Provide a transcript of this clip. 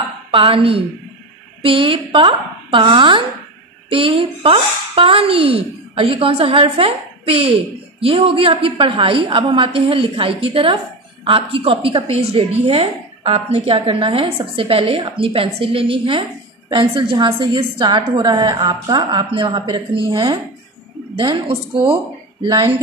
पानी, पे पा पान, पे पा पानी। और ये कौन सा हर्फ है? पे। ये होगी आपकी पढ़ाई। अब हम आते हैं लिखाई की तरफ। आपकी कॉपी का पेज रेडी है। आपने क्या करना है, सबसे पहले अपनी पेंसिल लेनी है। पेंसिल जहाँ से ये स्टार्ट हो रहा है आपका, आपने वहाँ पे रखनी है। Then उसको लाइन।